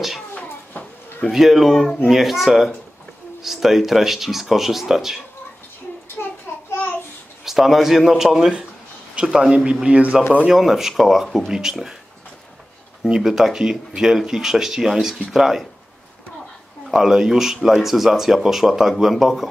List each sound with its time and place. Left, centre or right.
0.3 s a sound: left
1.3 s speech: centre
6.5 s a sound: left
7.4 s speech: centre
10.5 s speech: centre
13.1 s speech: centre
16.9 s speech: centre